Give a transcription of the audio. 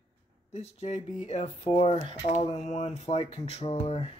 This JBF4 all-in-one flight controller.